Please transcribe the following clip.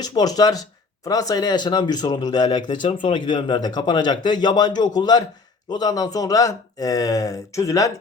Dış borçlar Fransa ile yaşanan bir sorundur değerli arkadaşlarım. Sonraki dönemlerde kapanacaktı. Yabancı okullar Lozan'dan sonra çözülen